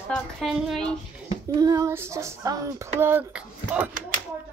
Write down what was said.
Fuck Henry. Now let's just unplug.